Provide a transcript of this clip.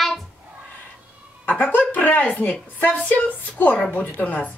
А какой праздник совсем скоро будет у нас?